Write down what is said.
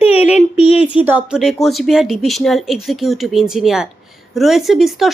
এলেন পিএইচই দপ্তরের Cooch Behar divisional executive engineer. রয়েছে বিস্তর।